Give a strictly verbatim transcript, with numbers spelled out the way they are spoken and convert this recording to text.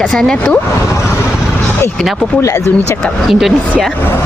Kat sana tu. Eh, kenapa pula Zuni cakap Indonesia?